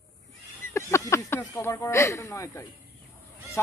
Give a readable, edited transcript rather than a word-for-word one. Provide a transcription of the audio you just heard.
বেশি distance cover করার মতো নয় তাই।